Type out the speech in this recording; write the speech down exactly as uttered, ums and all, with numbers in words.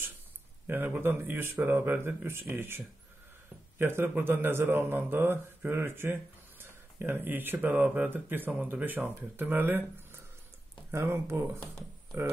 Yəni buradan da I üç bərabərdir üç I iki. Gətirib buradan nəzərə alınanda görürük ki, yəni I iki bərabərdir bir tam onda beş amper. Deməli, həmin bu